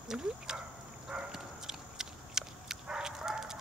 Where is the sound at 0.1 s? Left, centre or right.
Centre.